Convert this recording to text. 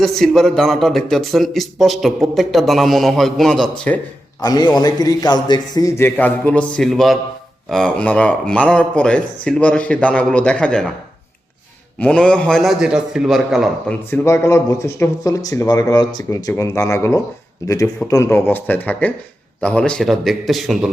সিলভারের দানাটা দেখতে পাচ্ছেন স্পষ্ট, প্রত্যেকটা দানা মনে হয় গোনা যাচ্ছে। আমি অনেকেরই কাজ দেখছি যে কাজগুলো সিলভার ওনারা মারার পরে সিলভারের সেই দানাগুলো দেখা যায় না, মনে হয় না যেটা সিলভার কালার। কারণ সিলভার কালার বৈশিষ্ট্য হচ্ছে সিলভার কালার চিকন চিকন দানাগুলো যদি ফুটন্ত অবস্থায় থাকে তাহলে সেটা দেখতে সুন্দর।